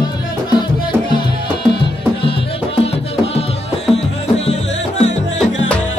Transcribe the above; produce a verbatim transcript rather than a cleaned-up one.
(no speech)